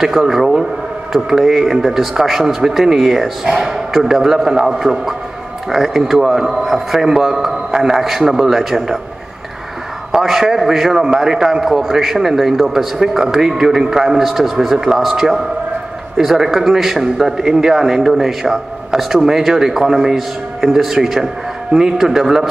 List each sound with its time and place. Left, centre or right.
0.0 s a man's voice: centre
10.1 s a man's voice: centre